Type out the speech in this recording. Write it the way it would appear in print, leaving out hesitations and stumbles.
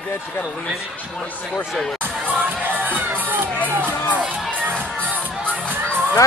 She kind of leans torso with.